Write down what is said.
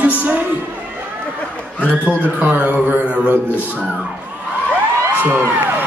You say? And I pulled the car over and I wrote this song. So.